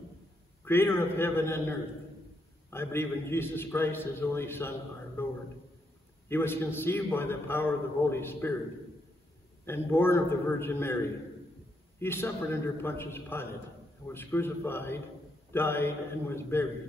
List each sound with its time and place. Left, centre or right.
0.7 s a man's voice: centre
9.7 s a man's voice: centre
12.0 s a man's voice: centre